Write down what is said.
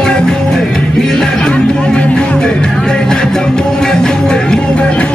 He like to move it, move it. They like to move it, move it, move it.